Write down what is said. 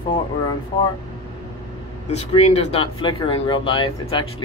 Four, we're on 4. The screen does not flicker in real life. It's actually